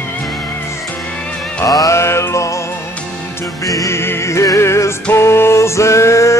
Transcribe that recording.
I long to be his possession.